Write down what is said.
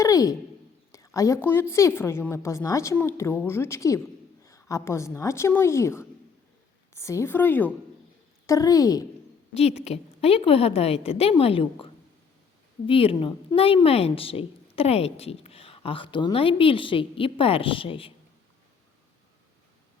Три. А якою цифрою ми позначимо трьох жучків? А позначимо їх цифрою 3. Дітки, а як ви гадаєте, де малюк? Вірно, найменший, третій. А хто найбільший і перший?